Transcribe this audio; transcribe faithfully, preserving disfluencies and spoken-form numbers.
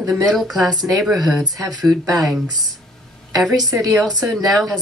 The middle-class neighborhoods have food banks. Every city also now has